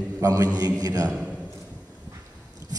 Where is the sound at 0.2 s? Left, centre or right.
Right.